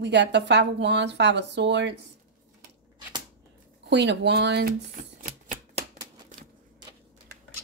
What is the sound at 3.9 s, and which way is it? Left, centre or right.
Speech, right.